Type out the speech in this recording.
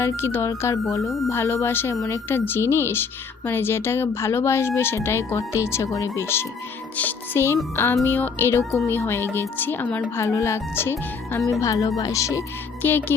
কি দরকার বলো? ভালোবাসা এমন একটা জিনিস, মানে যেটাকে ভালোবাসবে সেটাই করতে ইচ্ছা করে বেশি। সেম আমিও এরকমই হয়ে গেছি, আমার ভালো লাগছে, আমি ভালোবাসি। কে কী।